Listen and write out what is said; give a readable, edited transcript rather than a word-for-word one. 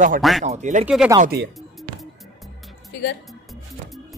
Hotness कहाँ होती है? लड़कियों के कहाँ होती है? फिगर।